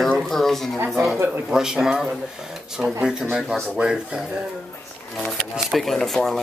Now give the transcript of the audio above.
Curls, and then we're gonna brush them out so we can make like a wave pattern. Speaking in a foreign language.